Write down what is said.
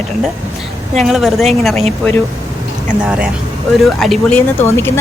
ണ്ട് ഞങ്ങൾ വെറുതെ ഇങ്ങനെ ഇറങ്ങിയപ്പോൾ ഒരു എന്താ പറയുക, ഒരു അടിപൊളിയെന്ന് തോന്നിക്കുന്ന.